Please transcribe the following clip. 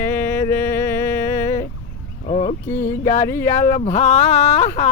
রে। ও কি গাড়িয়াল ভাই।